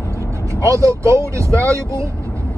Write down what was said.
Although gold is valuable,